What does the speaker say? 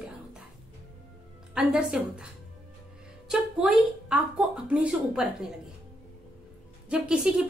प्यार होता है, अंदर से होता है। जब कोई आपको अपने से ऊपर रखने लगे, जब किसी की।